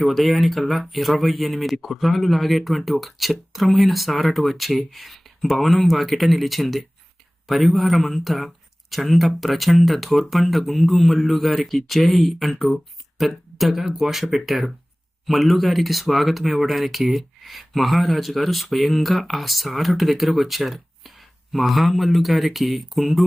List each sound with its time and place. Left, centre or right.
0.0 s speech: centre